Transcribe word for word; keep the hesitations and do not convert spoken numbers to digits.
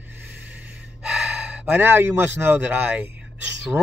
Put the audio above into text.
By now you must know that I strongly